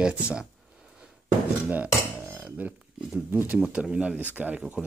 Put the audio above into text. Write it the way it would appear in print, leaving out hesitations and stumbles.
Dell'ultimo terminale di scarico con le